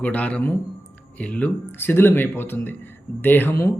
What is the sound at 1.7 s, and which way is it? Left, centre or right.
Mantra, left.